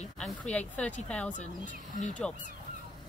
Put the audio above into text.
and create 30,000 new jobs.